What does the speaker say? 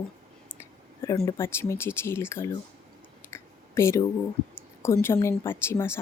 2 పచ్చిమిర్చి చీలికలు, పెరుగు, కొంచెం నేను పచ్చి మసాలా.